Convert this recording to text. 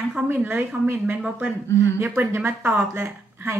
คอมเมนต์เลย คอมเมนต์แม่นบ่เปิ้ล เดี๋ยวเปิ้ลจะมาตอบและให้